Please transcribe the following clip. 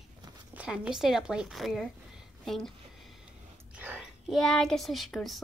10. You stayed up late for your thing. Yeah, I guess I should go to sleep.